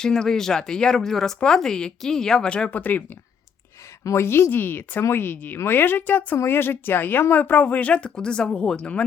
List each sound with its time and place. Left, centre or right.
0.0 s speech: centre
2.5 s speech: left
4.0 s a woman's voice: left
4.6 s a woman's voice: left
5.0 s speech: left
6.3 s a woman's voice: left